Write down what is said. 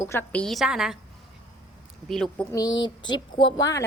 ปุ๊กสักปีซะนะ พี่ลูกปุ๊กนี่10 ขวบว่าแล้ว